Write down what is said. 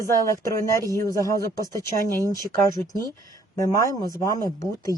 За електроенергію, за газопостачання, інші кажуть ні. Ми маємо з вами бути.